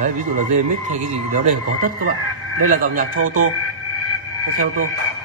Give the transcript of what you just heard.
Đấy, ví dụ là Remix hay cái gì đó đều có tất các bạn. Đây là dòng nhạc cho ô tô, cho xe ô tô.